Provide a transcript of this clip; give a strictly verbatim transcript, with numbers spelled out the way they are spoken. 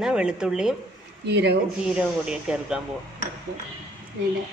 വെളുത്തുള്ളിയും ജീരകവും ജീരകവും കൂടിയൊക്കെ ചേർക്കാൻ പോകും. പിന്നെ.